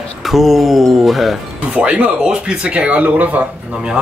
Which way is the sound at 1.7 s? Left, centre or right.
Right.